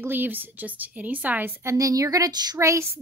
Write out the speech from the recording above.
Leaves, just any size. And then you're going to trace